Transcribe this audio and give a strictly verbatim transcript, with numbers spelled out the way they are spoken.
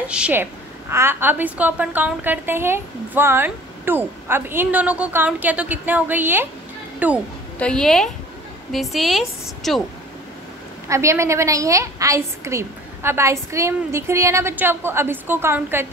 Shape. अब इसको अपन count करते हैं वन टू। अब इन दोनों को काउंट किया तो कितने हो गई ये टू, तो ये this is to. अब ये मैंने बनाई है आइसक्रीम। अब आइसक्रीम दिख रही है ना बच्चों आपको। अब इसको काउंट करते।